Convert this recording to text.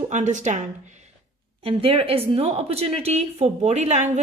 Understand. And there is no opportunity for body language.